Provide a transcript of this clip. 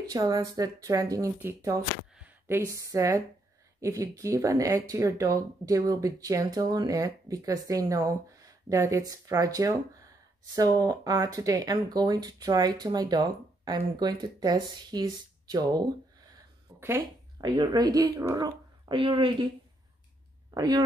Challenge that trending in TikTok. They said if you give an egg to your dog, they will be gentle on it because they know that it's fragile. So today I'm going to try to my dog. I'm going to test his jaw. Okay, are you ready, Roro? Are you ready? Are you